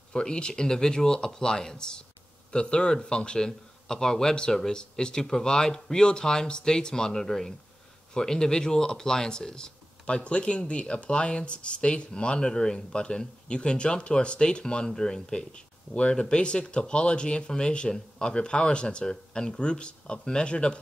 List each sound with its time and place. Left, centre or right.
0.1 s a man's voice: centre